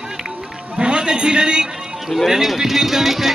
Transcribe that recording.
बहुत अच्छी running, running between the wicket.